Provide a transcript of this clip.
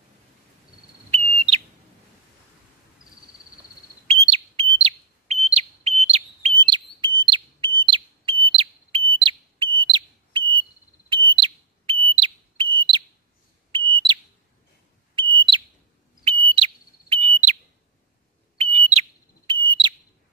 (no speech)